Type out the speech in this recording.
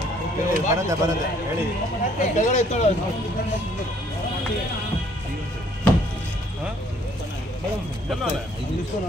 ಬರುತ್ತೆ ಬರುತ್ತೆ ಹೇಳಿ. ಕೆಳಗಡೆ.